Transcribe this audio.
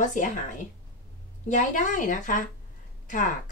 เสียหาย ย้ายได้นะคะ ค่ะ